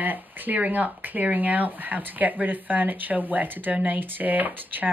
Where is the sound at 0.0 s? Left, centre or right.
Right.